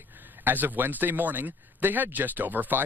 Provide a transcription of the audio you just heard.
As of Wednesday morning, they had just over 5.